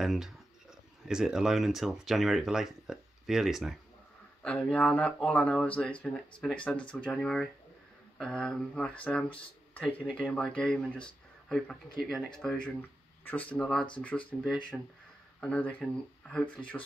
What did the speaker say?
And is it alone until January at the earliest now? Yeah, I know, all I know is that it's been extended till January. Like I say, I'm just taking it game by game and just hope I can keep getting exposure and trusting the lads and trusting Bish, and I know they can hopefully trust.